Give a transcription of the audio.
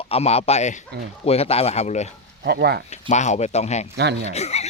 เอาหมาไป กล้วยเขาตายมาหาหมดเลย เพราะว่า หมาเห่าไปตองแห้ง นั่นไง